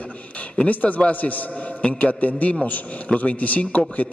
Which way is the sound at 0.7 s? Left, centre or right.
Left.